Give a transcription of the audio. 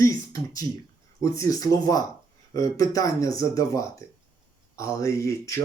Диспуті, оці слова, питання задавати. Але є час.